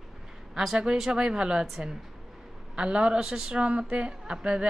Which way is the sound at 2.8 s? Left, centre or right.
Centre.